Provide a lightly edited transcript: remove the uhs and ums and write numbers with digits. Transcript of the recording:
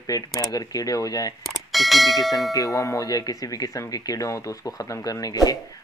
पेट में अगर कीड़े हो जाएं, किसी भी किस्म के वर्म हो जाए, किसी भी किस्म के कीड़े हों तो उसको ख़त्म करने के लिए।